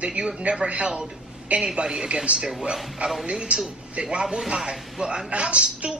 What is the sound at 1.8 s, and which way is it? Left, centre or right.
Speech, right.